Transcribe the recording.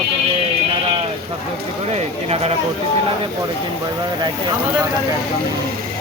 যে এনারা সব যুক্তি করে কেনাকাটা করতেছে না, যে পরে কিনবো, এভাবে রাখি। এখন বাজারটা একদমই।